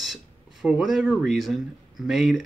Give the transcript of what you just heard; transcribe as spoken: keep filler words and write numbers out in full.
For whatever reason, made